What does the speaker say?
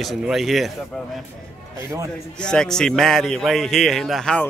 Right here. What's up, brother, man? How you doing? Sexy Maddie right here in the house.